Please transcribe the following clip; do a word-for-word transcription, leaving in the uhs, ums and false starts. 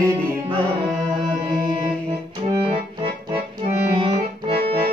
बारी।